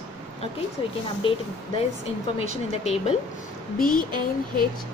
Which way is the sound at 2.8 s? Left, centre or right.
Centre.